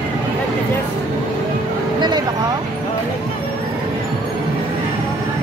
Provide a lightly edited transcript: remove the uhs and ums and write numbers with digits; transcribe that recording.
Na-live ako?